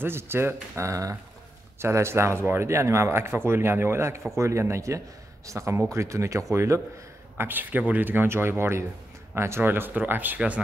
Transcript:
Jicha chala ishlarimiz bor edi. Ya'ni mana bu akfa qo'yilgani yo'q edi. Akfa qo'yilgandan keyin shunaqa мокрый tunuka qo'yilib, обшивка bo'ladigan joyi bor edi. Mana chiroyli qilib turib обшивка sini.